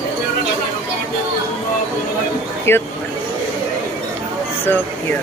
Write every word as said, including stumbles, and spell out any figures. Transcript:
Cute. So cute.